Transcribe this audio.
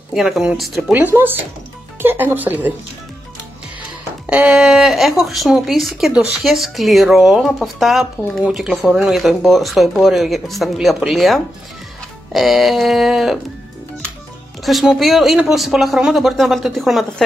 Για να κάνουμε τις τρυπούλες μας και ένα ψαλίδι. Έχω χρησιμοποιήσει και ντοσιέ σκληρό από αυτά που κυκλοφορούν στο εμπόριο, στα βιβλιοπωλεία. Χρησιμοποιώ, είναι σε πολλά χρώματα, μπορείτε να βάλετε ό,τι χρώματα.